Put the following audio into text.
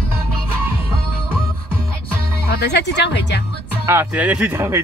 好，等下就这样回家。啊，等下就这样回。